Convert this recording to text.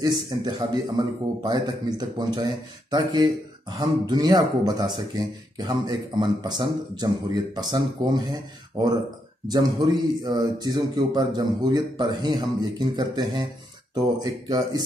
इस इंतखाबी अमल को पाए तकमील तक पहुँचाएँ, ताकि हम दुनिया को बता सकें कि हम एक अमन पसंद, जमहूरियत पसंद कौम हैं और जमहूरी चीज़ों के ऊपर, जमहूरियत पर ही हम यकीन करते हैं। तो एक इस।